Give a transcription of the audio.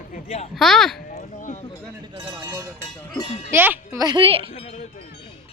ಹಾ, ಏ ಬರ್ರಿ.